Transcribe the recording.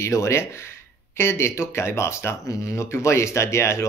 Lore, che ha detto ok, basta, non ho più voglia di stare dietro.